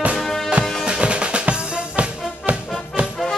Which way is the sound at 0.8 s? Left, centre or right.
Right.